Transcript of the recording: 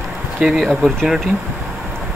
Career opportunity.